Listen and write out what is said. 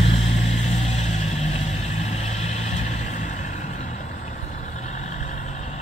(no speech)